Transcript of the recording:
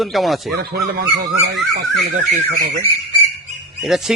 কেমন আছে? এটা শরীরে মাংস আছে ভাই 5 কিলো 10 কেজি শর্ট হবে। এটা।